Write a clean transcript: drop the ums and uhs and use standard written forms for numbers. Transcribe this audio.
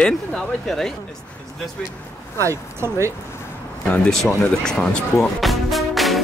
That way to right. Is this way? Aye, turn right. Andy sorting out the transport.